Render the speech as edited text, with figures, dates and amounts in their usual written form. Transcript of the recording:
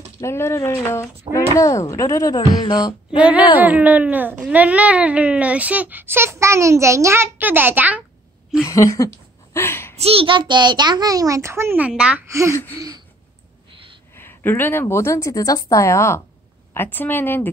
룰루루룰루 룰루 루루루룰루 룰루 룰루루룰루 룰루루룰루 실수하는 쟁이 학교 대장. 지각 대장 선생님한테 혼난다. 룰루는 뭐든지 늦었어요. 아침에는.